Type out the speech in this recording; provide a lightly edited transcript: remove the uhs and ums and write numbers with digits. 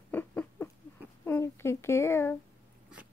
You good girl.